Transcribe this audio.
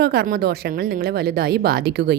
കർമ്മദോഷങ്ങൾ നിങ്ങളെ വലുതായി ബാധിക്കുകയും.